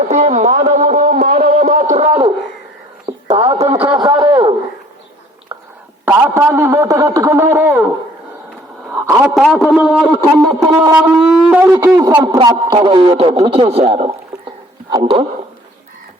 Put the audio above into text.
ప్రతి మానవుడు, మానవ మాత్రాలు పాపం చేశారు, పాపాన్ని మూటగట్టుకున్నారు. ఆ పాపము వారు కన్న పిల్లలందరికీ సంప్రాప్తమయ్యేటట్లు చేశారు. అంటే.